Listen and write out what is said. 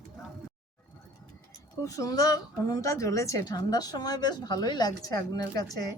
খুব সুন্দর উনুনটা জ্বলেছে, ঠান্ডার সময় বেশ ভালোই লাগছে আগুনের কাছে।